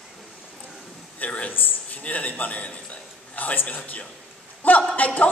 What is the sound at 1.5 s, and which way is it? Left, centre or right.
Speech, left.